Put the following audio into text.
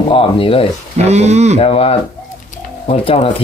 อ้อมนี่เลย ครับผม แต่ว่าเจ้าหน้าที่